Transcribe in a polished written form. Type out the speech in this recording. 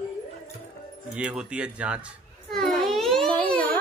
ये होती है जांच। नहीं।